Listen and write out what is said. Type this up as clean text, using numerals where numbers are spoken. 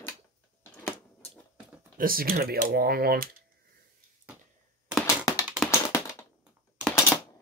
This is going to be a long one.